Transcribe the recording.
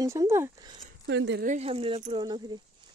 छ नि त, धेरै फ्यामिलीलाई पुऱ्याउन फेरि।